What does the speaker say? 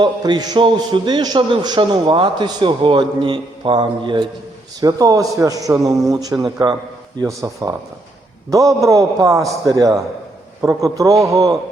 Прийшов сюди, щоб вшанувати сьогодні пам'ять святого священномученика Йосафата, доброго пастиря, про котрого